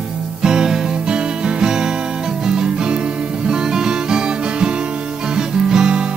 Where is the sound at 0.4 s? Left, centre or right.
Centre.